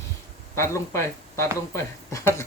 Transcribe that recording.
ตัดลงไป ตัดลงไป ตัด